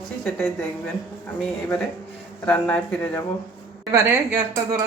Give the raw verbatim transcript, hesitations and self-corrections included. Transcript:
সেটাই দেখবেন। আমি এবারে রান্নায় ফিরে যাব। এবারে গ্যাসটা ধরা।